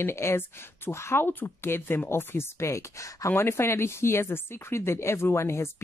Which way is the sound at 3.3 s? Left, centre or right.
Left.